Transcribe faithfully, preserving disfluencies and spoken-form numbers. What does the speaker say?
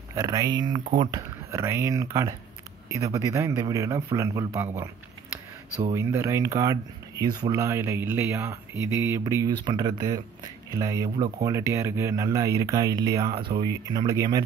Rain coat, rain card, இதை பற்றி தான் இந்த வீடியோவில் full and full பார்க்க போகிறோம். ஸோ இந்த ரெயின் கார்டு யூஸ்ஃபுல்லாக இல்லை இல்லையா, இது எப்படி யூஸ் பண்ணுறது, இல்லை எவ்வளோ குவாலிட்டியாக இருக்குது, நல்லா இருக்கா இல்லையா, ஸோ நம்மளுக்கு எமர்ஜென்சி.